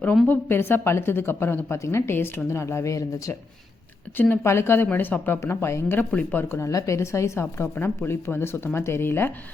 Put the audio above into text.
ரொம்ப பெருசாக பழுத்ததுக்கப்புறம் வந்து பார்த்திங்கன்னா டேஸ்ட் வந்து நல்லாவே இருந்துச்சு. சின்ன பழுக்காத முன்னாடி சாப்பிட்டோம் அப்படின்னா பயங்கர புளிப்பாக இருக்கும். நல்லா பெருசாகி சாப்பிட்டோம் அப்படின்னா புளிப்பு வந்து சுத்தமாக தெரியல.